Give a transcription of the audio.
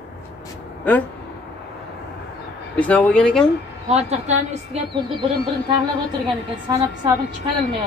Ha? Shunaqa bo'lgan ekan? Xontaxtani ustiga pulni birin-birin taxlab o'tirgan ekan, sanab hisobini chiqarolmay.